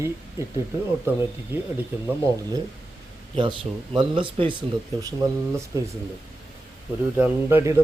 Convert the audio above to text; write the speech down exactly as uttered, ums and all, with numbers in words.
ഇട്ടിട്ട് ഓട്ടോമാറ്റിക് അടിക്കുന്ന model gas stove. നല്ല സ്പേസ് ഉണ്ട്, അത്യാവശ്യം നല്ല സ്പേസ് ഉണ്ട്. ഒരു രണ്ടടിയുടെ.